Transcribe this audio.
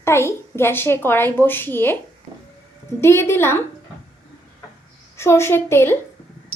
তাই গ্যাসে কড়াই বসিয়ে দিয়ে দিলাম সর্ষের তেল।